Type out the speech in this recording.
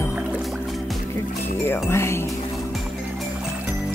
Good girl, hey.